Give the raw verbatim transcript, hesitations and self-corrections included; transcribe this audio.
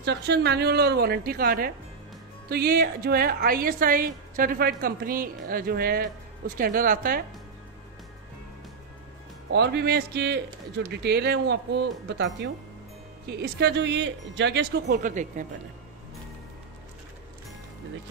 Instruction manual और warranty card है। तो ये जो है I S I certified company जो है उसके अंडर आता है। और भी मैं इसके जो डिटेल है वो आपको बताती हूँ कि इसका जो ये जग है इसको खोल कर देखते हैं पहले। देखिए।